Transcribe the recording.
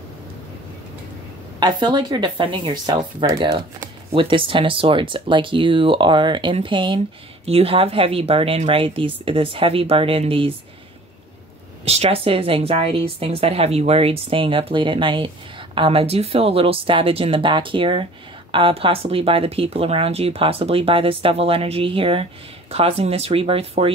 I feel like you're defending yourself, Virgo, with this Ten of Swords. Like you are in pain. You have heavy burden, right? This heavy burden, these stresses, anxieties, things that have you worried, staying up late at night. I do feel a little stabbage in the back here, possibly by the people around you, possibly by this devil energy here, causing this rebirth for you.